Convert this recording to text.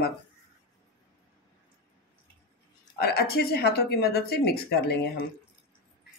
और अच्छे से हाथों की मदद से मिक्स कर लेंगे हम।